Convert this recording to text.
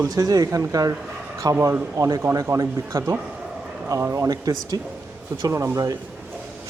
বলছে যে এখানকার খাবার অনেক অনেক অনেক বিখ্যাত আর অনেক টেস্টি। তো চলুন আমরা।